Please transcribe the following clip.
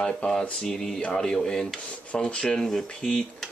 iPod, CD, audio in, function, repeat.